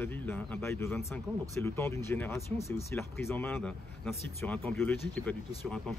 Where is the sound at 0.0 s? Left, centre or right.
Centre.